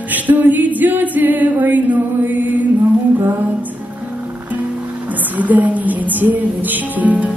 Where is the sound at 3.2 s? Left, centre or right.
Right.